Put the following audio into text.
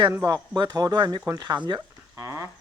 ยนบอกเบอร์โทรด้วยมีคนถามเยอะ อ๋อ